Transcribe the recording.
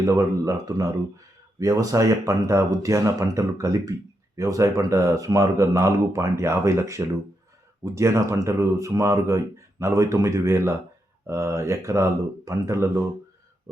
విలవిల్లాడుతున్నారు. వ్యవసాయ పంట, ఉద్యాన పంటలు కలిపి వ్యవసాయ పంట సుమారుగా 4.50 లక్షలు, ఉద్యాన పంటలు సుమారుగా 49,000 ఎకరాలు పంటలలో.